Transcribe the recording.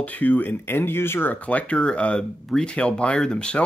To an end user, a collector, a retail buyer themselves.